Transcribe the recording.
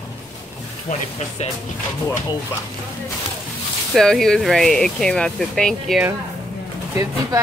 20% or more over. So he was right. It came out to thank you. 55.